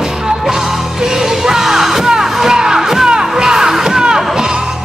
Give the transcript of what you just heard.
I want to rock, rock, rock, rock, rock, rock.